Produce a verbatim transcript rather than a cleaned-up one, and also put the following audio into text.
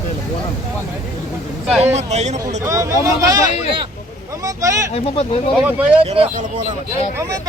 मोहम्मद भाई ना पुढे. मोहम्मद भाई. लोकाला बोला ना.